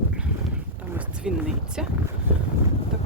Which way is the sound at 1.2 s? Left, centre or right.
Centre.